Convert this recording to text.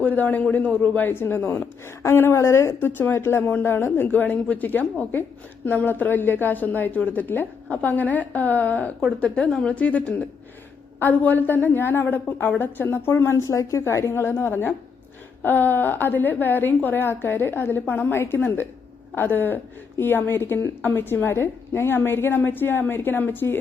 ഒരു തവണയും കൂടി 100 രൂപ അയച്ചിട്ടുണ്ടെന്ന് തോന്നുന്നു. അങ്ങനെ വളരെ തുച്ഛമായിട്ടുള്ള എമൗണ്ടാണ്, നിങ്ങൾക്ക് വേണമെങ്കിൽ പുച്ഛിക്കാം. ഓക്കെ, നമ്മളത്ര വലിയ കാശൊന്നും അയച്ചു കൊടുത്തിട്ടില്ല. അപ്പം അങ്ങനെ കൊടുത്തിട്ട് നമ്മൾ ചെയ്തിട്ടുണ്ട്. അതുപോലെ തന്നെ ഞാൻ അവിടെ ചെന്നപ്പോൾ മനസ്സിലാക്കിയ കാര്യങ്ങളെന്ന് പറഞ്ഞാൽ അതിൽ വേറെയും കുറേ ആൾക്കാർ അതിൽ പണം അയക്കുന്നുണ്ട്. അത് ഈ അമേരിക്കൻ അമ്മച്ചിമാർ, ഞാൻ ഈ അമേരിക്കൻ അമ്മച്ചി അമേരിക്കൻ അമ്മച്ചി.